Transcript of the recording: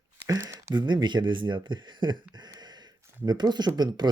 Ну, не міг я не зняти. Не просто, щоб він.